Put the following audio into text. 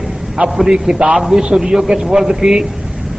अपनी किताब भी सुन्नियों के सुपुर्द की।